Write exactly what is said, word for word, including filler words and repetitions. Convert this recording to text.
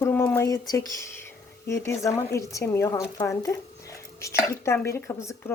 Kuru mamayı tek yediği zaman eritemiyor hanımefendi. Küçüklükten beri kabızlık problemi.